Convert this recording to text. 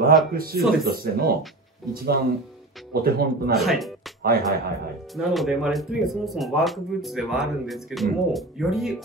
ワークシューズとしての一番お手本となる。はい。はいはいはいはい。なので、まあ、レッドウィングそもそもワークブーツではあるんですけども、より